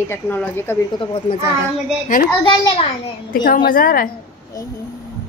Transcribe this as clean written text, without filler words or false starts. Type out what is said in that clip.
Technology. Kabir को तो बहुत मजा आ रहा है, है ना? उधर लगाना है। दिखाओ, मजा आ रहा है।